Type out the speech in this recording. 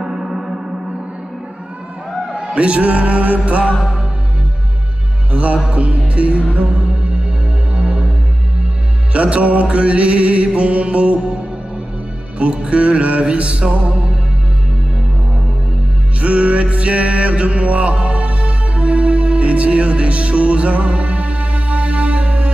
Mais je ne veux pas raconter, non. J'attends que les bons mots pour que la vie sente. Je veux être fier de moi et dire des choses.